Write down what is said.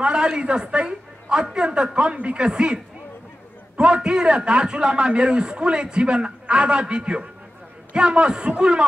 कर्णाली जस्तै अत्यन्त कम विकसित टोटी र दार्चुलामा मेरो स्कुले जीवन आधा बित्यो। त्यहाँ म स्कुलमा।